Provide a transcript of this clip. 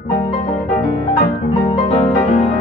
(no speech)